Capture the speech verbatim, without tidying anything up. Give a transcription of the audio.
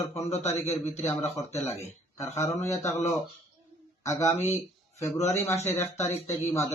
পনেরো তারিখের ভিতরে আমরা করতে লাগে। তার কারণ হইয়া থাকলো, আগামী ফেব্রুয়ারি মাসের এক তারিখ থেকে।